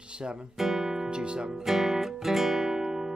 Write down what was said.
7, G7.